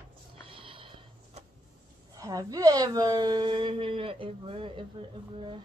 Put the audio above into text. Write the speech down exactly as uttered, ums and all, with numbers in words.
Have you ever, ever, ever, ever?